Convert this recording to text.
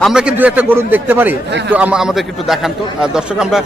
আমরা কিন্তু একটা গরু দেখতে পারি, একটু আমাদেরকে একটু দেখান তো। দর্শক, আমরা।